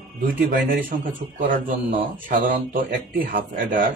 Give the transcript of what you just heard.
দুইটি বাইনারি সংখ্যা যোগ করার জন্য সাধারণত একটি হাফ অ্যাডার।